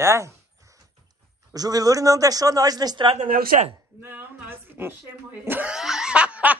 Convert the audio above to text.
É? O Juvilúrio não deixou nós na estrada, né, Luciano? Não, nós que deixamos ele.